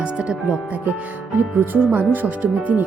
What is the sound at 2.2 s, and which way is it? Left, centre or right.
Speech, right.